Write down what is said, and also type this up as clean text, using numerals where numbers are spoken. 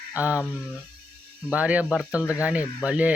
భార్యాభర్తలది కానీ భలే.